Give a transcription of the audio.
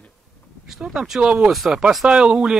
Что там пчеловодство? Поставил улей.